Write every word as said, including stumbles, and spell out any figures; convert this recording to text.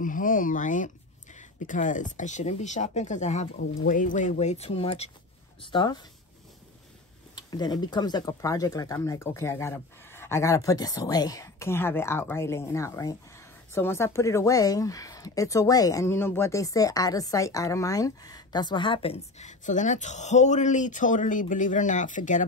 Home, right? Because I shouldn't be shopping because I have a way, way, way too much stuff. Then it becomes like a project. Like I'm like, okay, I gotta, I gotta put this away. I can't have it out, right? Laying out, right? So once I put it away, it's away. And you know what they say, out of sight, out of mind. That's what happens. So then I totally, totally, believe it or not, forget about